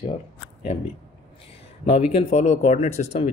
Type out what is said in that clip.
Your MB. Now we can follow a coordinate system.